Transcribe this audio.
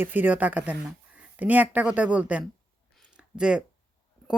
ফিরেও তাকাতেন না। তিনি একটা কথাই বলতেন যে।